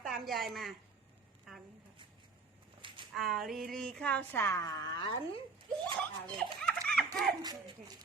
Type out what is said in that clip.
ตามยายมา เอานี่ค่ะ ลีลีข้าวสาร เอาเลย